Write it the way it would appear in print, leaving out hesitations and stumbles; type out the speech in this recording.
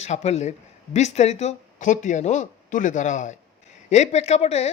সাফল্যের বিস্তারিত খতিয়ানও তুলে ধরা হয়। এই প্রেক্ষাপটে।